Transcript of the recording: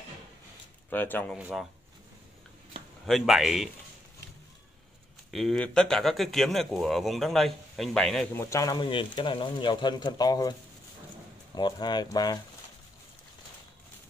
Về trong đồng roi. Hình 7 thì tất cả các cái kiếm này của vùng Đắk Nây. Hình 7 này thì 150.000, cái này nó nhiều thân, thân to hơn. 1 2 3.